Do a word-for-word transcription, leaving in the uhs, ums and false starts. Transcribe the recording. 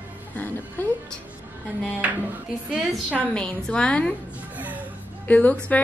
And a plate. And then this is Charmaine's one. It looks very